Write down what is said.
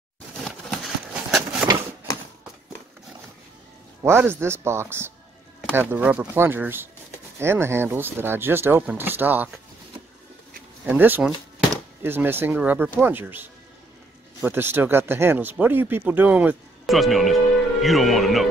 Why does this box have the rubber plungers and the handles that I just opened to stock, and this one is missing the rubber plungers, but they've still got the handles? What are you people doing with... Trust me on this one. You don't want to know.